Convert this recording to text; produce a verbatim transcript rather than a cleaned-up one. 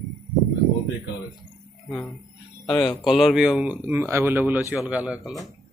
ବହୁତ କଲର୍ ଅଛି। ହଁ, ଆରେ କଲର୍ ବି ଆଭେଲେବୁଲ୍ ଅଛି, ଅଲଗା ଅଲଗା କଲର୍।